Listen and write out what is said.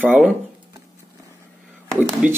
Falam. 8-bit.